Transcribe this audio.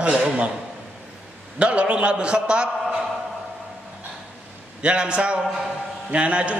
Là Umar. Đó là Umar bin Khattab. Và làm sao ngày nay chúng